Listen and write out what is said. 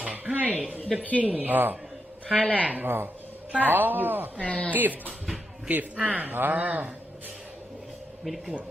ให้ the king Thailand ป้า Gift. Gift. อ่า Very good.